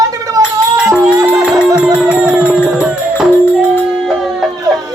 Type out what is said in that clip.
விடுவானோ?